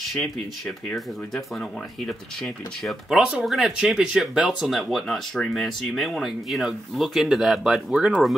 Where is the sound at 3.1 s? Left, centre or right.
Centre.